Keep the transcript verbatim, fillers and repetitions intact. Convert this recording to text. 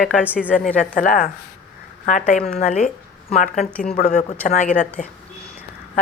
ಕಾಳು ಸೀಸನ್ ಇರುತ್ತಲ್ಲ, ಆ ಟೈಮ್ನಲ್ಲಿ ಮಾಡ್ಕೊಂಡು ತಿಂದ್ಬಿಡ್ಬೇಕು, ಚೆನ್ನಾಗಿರತ್ತೆ.